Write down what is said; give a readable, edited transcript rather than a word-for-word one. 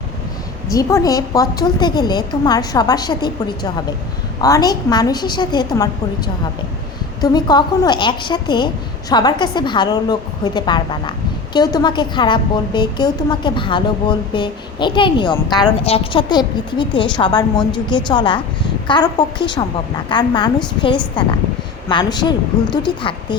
জীবনে পথ চলতে গেলে তোমার সবার সাথেই পরিচয় হবে, অনেক মানুষের সাথে তোমার পরিচয় হবে। তুমি কখনো একসাথে সবার কাছে ভালো লোক হইতে পারবা না। কেউ তোমাকে খারাপ বলবে, কেউ তোমাকে ভালো বলবে, এটাই নিয়ম। কারণ একসাথে পৃথিবীতে সবার মন জুগিয়ে চলা কারো পক্ষেই সম্ভব না, কারণ মানুষ ফেরেশতা না, মানুষের ভুল ত্রুটি থাকতেই।